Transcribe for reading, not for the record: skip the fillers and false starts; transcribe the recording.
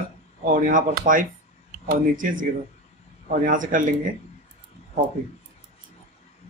और यहाँ पर 5 और नीचे 0 और यहाँ से कर लेंगे कॉपी।